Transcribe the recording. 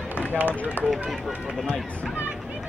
Callinger, goalkeeper for the Knights.